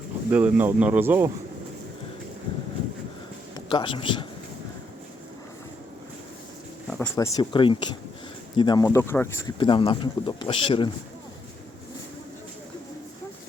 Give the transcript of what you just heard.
Ходили неодноразово. Покажемо ще. Зараз Лесі Українки. Йдемо до Краківської, підемо в напрямку до площі Ринку.